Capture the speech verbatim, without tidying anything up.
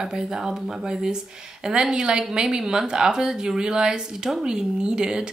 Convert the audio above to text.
I buy the album, I buy this, and then you like maybe a month after that you realize you don't really need it.